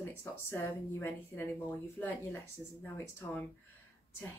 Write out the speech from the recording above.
And it's not serving you anything anymore. You've learnt your lessons and now it's time to